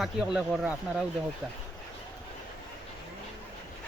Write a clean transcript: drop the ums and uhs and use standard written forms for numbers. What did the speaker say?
পাখি অকলে কররা, আপনারাও দেখউক্কা।